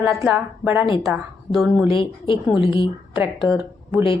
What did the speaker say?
बडा नेता. दोन मुले, एक मुलगी, ट्रॅक्टर, बुलेट.